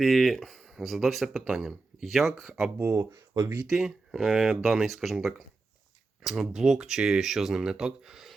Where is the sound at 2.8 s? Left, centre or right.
Right.